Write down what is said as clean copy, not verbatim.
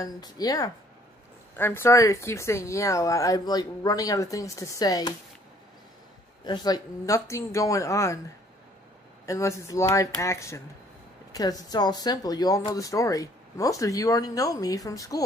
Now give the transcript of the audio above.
And yeah, I'm sorry I keep saying yeah a lot. I'm like running out of things to say. There's like nothing going on unless it's live action. Because it's all simple. You all know the story. Most of you already know me from school.